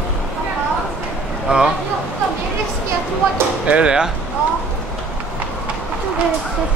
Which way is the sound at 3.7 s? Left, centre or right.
Centre.